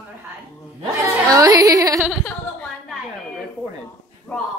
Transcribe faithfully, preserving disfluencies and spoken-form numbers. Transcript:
On their head. Oh yeah. Until the one that You have a red is forehead. Raw.